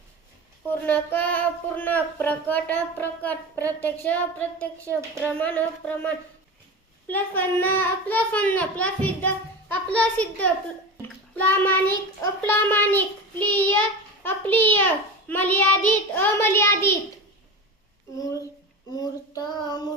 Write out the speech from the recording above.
पूर्णक अपूर्णक, प्रकट अप्रकट, प्रत्यक्ष अप्रत्यक्ष, प्रमाण अप्रमाण, प्रसन्न अप्रसन्न, प्रसिद्ध अप्रसिद्ध, प्रामाणिक अप्रामाणिक, प्रिय अप्रिय, मर्यादित अमर्यादित, मूर्त अमूर्त.